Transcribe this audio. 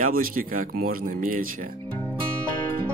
Яблочки как можно мельче.